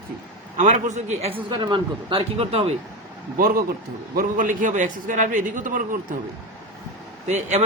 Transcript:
আমার প্রশ্ন কি, এক্স স্কোয়ারের মান কত? তার কি করতে হবে? বর্গ করতে হবে। বর্গ করলে কি হবে? এক্স স্কোয়ার আসবে, এদিকেও তো বর্গ করতে হবে। তো।